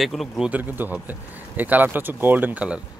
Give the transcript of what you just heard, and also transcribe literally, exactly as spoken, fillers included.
যে কোনো গ্রোথের কিন্তু হবে। এই কালারটা হচ্ছে গোল্ডেন কালার।